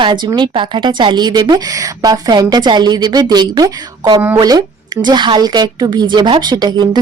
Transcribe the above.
5 minute পাখাটা চালিয়ে দেবে বা ফ্যানটা চালিয়ে দেবে, দেখবে কম্বলে যে হালকা একটু ভিজে ভাব সেটা কিন্তু